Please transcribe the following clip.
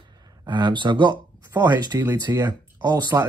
So I've got 4 HT leads here, all slightly